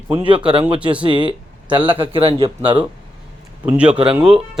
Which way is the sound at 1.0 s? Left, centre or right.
Right.